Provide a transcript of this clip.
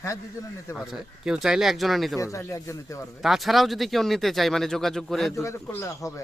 হ্যাঁ, দুজনে নিতে পারবে। আচ্ছা, কেউ চাইলে একজনে নিতে পারবে। কেউ চাইলে একজন নিতে পারবে। তাছাড়াও যদি কেউ নিতে চায়, মানে যোগাযোগ করে। হ্যাঁ, যোগাযোগ করলে হবে।